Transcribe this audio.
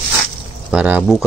Para bukas.